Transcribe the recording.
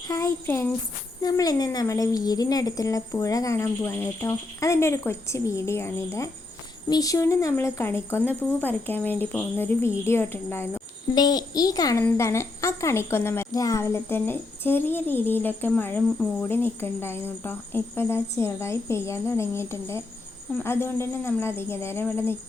Hi friends, നമ്മളിന്ന് നമ്മുടെ വീടിനടുത്തുള്ള പുഴ കാണാൻ പോവാണ് കേട്ടോ. അതിന്റെ ഒരു കൊച്ചു വീഡിയോ ആണിത്. വിഷുവിന് നമ്മൾ കണിക്കൊന്ന പൂ പറിക്കാൻ വേണ്ടി പോകുന്നൊരു വീഡിയോ ആയിട്ടുണ്ടായിരുന്നു. ദേ ഈ കാണുന്നതാണ് ആ കണിക്കൊന്ന മരം. രാവിലെ തന്നെ ചെറിയ രീതിയിലൊക്കെ മഴ മൂടി നിൽക്കുന്നുണ്ടായിരുന്നു കേട്ടോ. ഇപ്പോൾ ഇതാ ചെറുതായി പെയ്യാൻ തുടങ്ങിയിട്ടുണ്ട്. അതുകൊണ്ട് തന്നെ നമ്മൾ അധിക നേരം ഇവിടെ.